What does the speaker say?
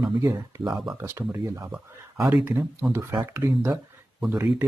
ನಮಗೆ ಲಾಭ, ಕಸ್ಟಮರಿಗೆ ಲಾಭ. ಆ ರೀತಿಯೇ ಒಂದು ಫ್ಯಾಕ್ಟ್ರಿಯಿಂದ ಒಂದು ರಿಟೇಲ್.